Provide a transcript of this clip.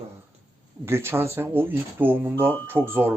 Geçen sene o ilk doğumunda çok zor.